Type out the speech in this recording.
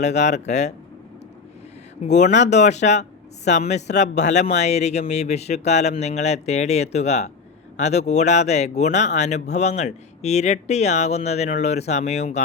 നാളുകാർക്ക് ഗുണദോഷ സമ്മിശ്ര ഫലമായിരിക്കും ഈ വിഷുക്കാലം നിങ്ങളെ തേടിയെത്തുക. അതുകൂടാതെ ഗുണ അനുഭവങ്ങൾ ഇരട്ടിയാകുന്നതിനുള്ള ഒരു സമയവും.